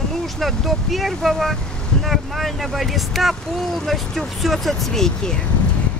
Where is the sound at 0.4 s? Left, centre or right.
Centre.